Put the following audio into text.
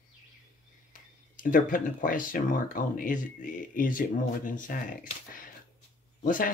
They're putting a question mark on, is it more than sex? Let's ask.